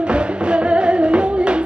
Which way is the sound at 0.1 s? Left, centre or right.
Right.